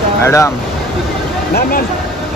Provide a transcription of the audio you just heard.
Madam. Ma'am, ma'am.